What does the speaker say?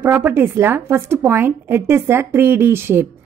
ப்ராப்பர்ட்டிஸில் first point, it is a 3D shape.